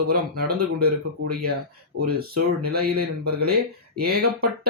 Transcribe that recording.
புறம் நடந்து கொண்டு இருக்கக்கூடிய ஒரு சூழ்நிலையிலே நண்பர்களே, ஏகப்பட்ட